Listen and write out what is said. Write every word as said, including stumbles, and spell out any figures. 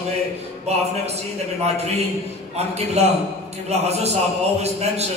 Away, but I've never seen them in my dream. And Qibla, Qibla Hazrat Sahib always mentioned.